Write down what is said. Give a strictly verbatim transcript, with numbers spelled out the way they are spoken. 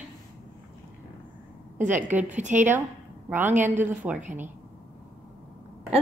Is that good potato? Wrong end of the fork, honey.